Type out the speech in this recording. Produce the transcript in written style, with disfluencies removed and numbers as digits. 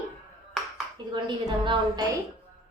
ఇదిగోండి ఈ విధంగా ఉంటాయి.